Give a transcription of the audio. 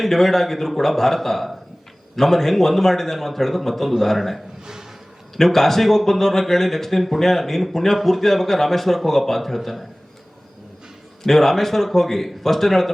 Divide ಆಗಿದ್ರು ಕೂಡ ಭಾರತ ನಮ್ಮನ್ನು ಹೆಂಗ್ ಒಂದು ಮಾಡಿದೆ ಅನ್ನೋ ಅಂತ ಹೇಳಿದ್ರೆ ಮತ್ತೊಂದು ಉದಾಹರಣೆ. ನೀವು ಕಾಶಿಗೆ ಹೋಗಿ ಬಂದವ್ರನ್ನ ಕೇಳಿ, ನೆಕ್ಸ್ಟ್ ನೀನ್ ಪುಣ್ಯ ಪೂರ್ತಿ ಆಗ್ಬೇಕಾದ್ರೆ ರಾಮೇಶ್ವರಕ್ಕೆ ಹೋಗಪ್ಪ ಅಂತ ಹೇಳ್ತಾನೆ. ನೀವು ರಾಮೇಶ್ವರಕ್ಕೆ ಹೋಗಿ ಫಸ್ಟ್ ಏನ್ ಹೇಳ್ತಾರೆ?